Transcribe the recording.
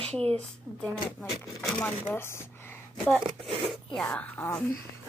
She's didn't like come on this, but yeah.